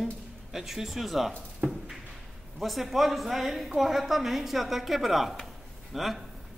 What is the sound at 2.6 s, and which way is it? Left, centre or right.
A woman's voice, centre.